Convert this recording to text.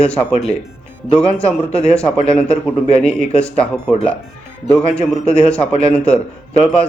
सापडले. दोघांचा मृतदेह सापडल्यानंतर कुटुंबियांनी एकच टाह फोडला. दोघांचे मृतदेह सापडल्यानंतर तळपास.